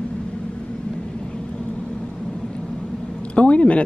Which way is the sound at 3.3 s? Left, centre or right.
Left.